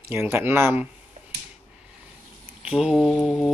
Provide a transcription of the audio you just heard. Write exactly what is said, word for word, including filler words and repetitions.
Yang keenam,